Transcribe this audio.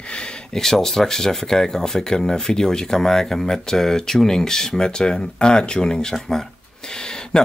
Ik zal straks eens even kijken of ik een videootje kan maken met tunings, met een A-tuning, zeg maar. Nou,